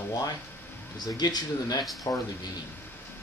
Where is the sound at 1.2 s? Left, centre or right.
Left.